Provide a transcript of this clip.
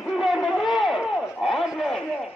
Betul. Oke.